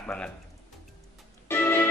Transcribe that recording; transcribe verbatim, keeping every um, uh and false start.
Banget.